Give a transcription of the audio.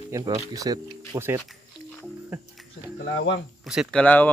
Yan po, pusit. Pusit. Pusit kalawang. Pusit kalawang.